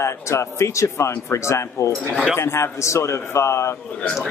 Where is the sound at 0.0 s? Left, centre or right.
Left.